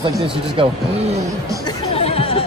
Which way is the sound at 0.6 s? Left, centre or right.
Centre.